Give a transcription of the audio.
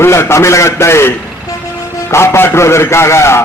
உள்ள தமிழகத்தை காப்பாற்றுவதற்காக.